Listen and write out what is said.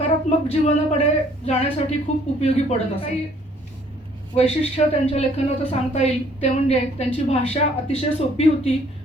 सकारात्मक जीवनाकडे जाण्यासाठी खूप उपयोगी पडत असे. काही वैशिष्ट्य त्यांच्या लेखनाचं सांगता येईल ते म्हणजे त्यांची भाषा अतिशय सोपी होती.